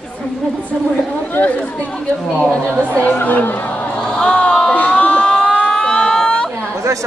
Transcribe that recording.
Someone somewhere out there is thinking of me under the same moon. Yeah. 我在想。